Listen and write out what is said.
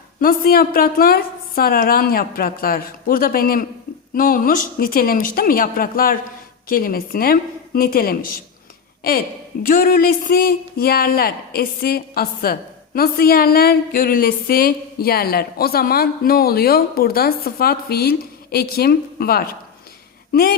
Nasıl yapraklar? Sararan yapraklar. Burada benim ne olmuş? Nitelemiş değil mi? Yapraklar kelimesini nitelemiş. Evet. Görülesi yerler. Esi, ası. Nasıl yerler? Görülesi yerler. O zaman ne oluyor? Burada sıfat, fiil, ekim var. Ne?